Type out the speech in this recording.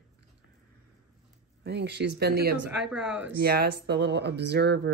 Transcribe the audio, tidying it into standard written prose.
I think she's been the those eyebrows. Yes, the little observer.